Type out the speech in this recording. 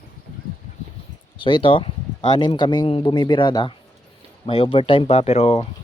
So ito, anim kaming bumibirada. May overtime pa pero.